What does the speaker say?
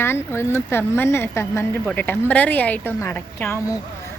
ഞാൻ ഒന്ന് പെർമനൻറ്റ് പോട്ടെ, ടെമ്പററി ആയിട്ടൊന്ന് അടയ്ക്കാമോ?